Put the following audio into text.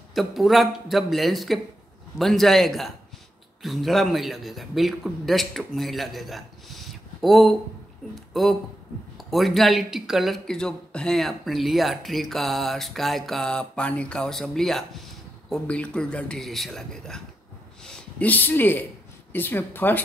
तो पूरा जब लैंडस्केप बन जाएगा धुंधला में लगेगा, बिल्कुल डस्ट में लगेगा। वो ओरिजिनलिटी कलर की जो है आपने लिया, ट्री का, स्काई का, पानी का, वो सब लिया, वो बिल्कुल डर्टी जैसा लगेगा। इसलिए इसमें फर्स्ट।